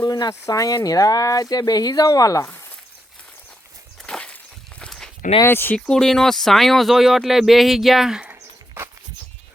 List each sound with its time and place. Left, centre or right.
0.0 s speech: left
0.9 s speech: left
2.4 s speech: left
4.0 s walk: centre
4.9 s a sound: centre
5.5 s speech: left
5.9 s speech: centre